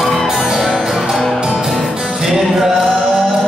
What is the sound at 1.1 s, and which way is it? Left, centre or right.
Music, centre.